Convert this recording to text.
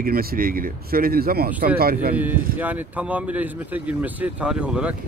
Girmesiyle ilgili. Söylediniz ama İşte, tam tarih vermediniz. Yani tamamıyla hizmete girmesi tarih olarak.